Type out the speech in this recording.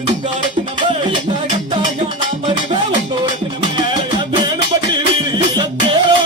கட்டாயம் நான் வருவேன் உன்னூரத்தினமே. தேனுப்பட்டி வீதியில.